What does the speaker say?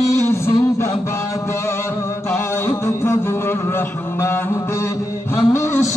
زنده باد، قائد فضل الرحمن دے ہمیشہ۔